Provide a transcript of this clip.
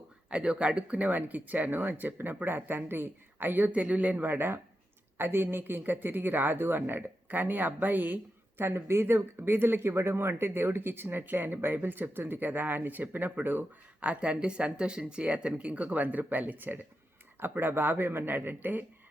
అది ఒక అడుక్కునే వానికి ఇచ్చాను అని చెప్పినప్పుడు ఆ తండ్రి, అయ్యో తెలివిలేని వాడా, అది నీకు ఇంకా తిరిగి రాదు అన్నాడు. కానీ ఆ అబ్బాయి తను బీదలకు ఇవ్వడము అంటే దేవుడికి ఇచ్చినట్లే అని బైబిల్ చెప్తుంది కదా అని చెప్పినప్పుడు ఆ తండ్రి సంతోషించి అతనికి ఇంకొక 100 రూపాయలు ఇచ్చాడు. అప్పుడు ఆ బాబు ఏమన్నాడంటే,